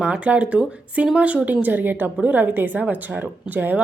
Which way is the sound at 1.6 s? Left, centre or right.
Right.